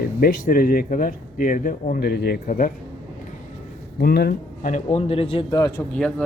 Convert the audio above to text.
5 dereceye kadar, diğeri de 10 dereceye kadar. Bunların hani 10 derece daha çok yaz.